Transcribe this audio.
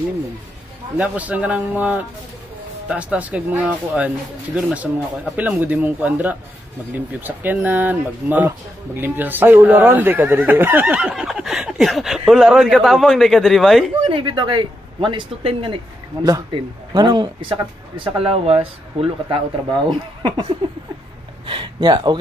Nimo. Tapos ang kanang mga taas-taas kag mga kuan, siguro nasa mga kuan. Apil lang gud imong kuan dra, maglimpyo sa sakyanan, magmap, maglimpyo sa Ay, ularon di ka diri di. Ularon ka tabang di ka diri bay. Mo gani bitaw kay 1 is to 10 gani. 1 is to 10. Nganong Isa ka lawas, pulo ka tao trabaho. Nya, okay.